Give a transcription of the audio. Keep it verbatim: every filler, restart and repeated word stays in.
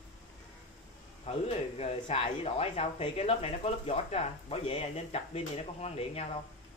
Thử rồi, rồi xài với đỏ hay sao thì cái lớp này nó có lớp vỏ ra bảo vệ nên chập pin thì nó cũng không ăn điện nhau đâu.